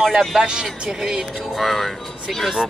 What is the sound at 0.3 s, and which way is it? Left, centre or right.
Speech, right.